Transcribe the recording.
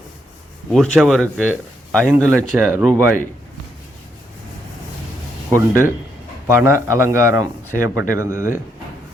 உற்சவருக்கு 5 லட்ச ரூபாய் கொண்டு பண அலங்காரம் செய்யப்பட்டிருந்தது.